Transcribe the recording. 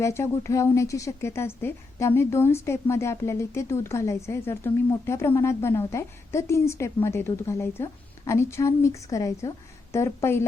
रव्याच्या गुठळ्या होण्याची शक्यता असते, त्यामुळे 2 स्टेपमध्ये आपल्याला इथे दूध घालायचं आहे. जर तुम्ही मोठ्या प्रमाणात बनवताय तर 3 स्टेपमध्ये दूध घालायचं आणि छान मिक्स करायचं. तर पहिला